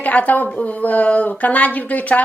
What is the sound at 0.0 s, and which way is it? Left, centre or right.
A woman's voice, left.